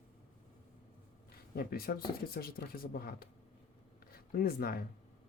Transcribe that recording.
Ні, 50% це вже трохи забагато. Ну, не знаю.